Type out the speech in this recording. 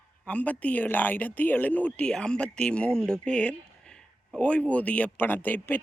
57,753 பேர் ஓய்வூதிய பணத்தை.